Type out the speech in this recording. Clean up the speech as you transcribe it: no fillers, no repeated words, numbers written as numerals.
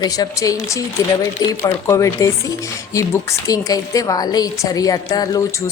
Fresh up చేయించి తినబెట్టి పడుకోబెట్టేసి ఈ బుక్స్కి ఇంకైతే వాళ్ళే ఇచ్చారు. ఈ అట్టాలు.